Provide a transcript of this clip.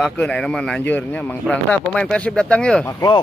Akeun ayeuna mah nanjeur nya Mang Prang. Tah pemain Persib datang ye. Maklok.